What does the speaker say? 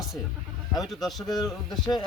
আছে। আমি একটু দর্শকের উদ্দেশ্যে।